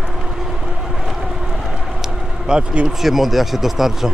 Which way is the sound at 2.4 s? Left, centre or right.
Centre.